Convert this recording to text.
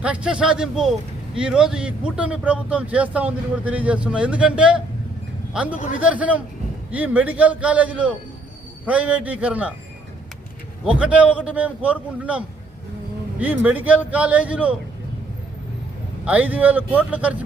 కక్ష సాధింపు ఈరోజు ఈ కూటమి ప్రభుత్వం చేస్తూ ఉందని కూడా తెలియజేస్తున్నా. ఎందుకంటే అందుకు నిదర్శనం ఈ మెడికల్ కాలేజీలు ప్రైవేటీకరణ. ఒకటే ఒకటి మేము కోరుకుంటున్నాం, ఈ మెడికల్ కాలేజీలు 5,000 కోట్లు ఖర్చు.